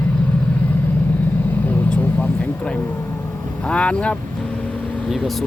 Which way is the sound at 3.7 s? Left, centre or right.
Left.